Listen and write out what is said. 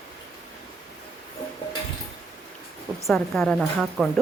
ಉಪ್ಸಾರು ಖಾರನ ಹಾಕ್ಕೊಂಡು.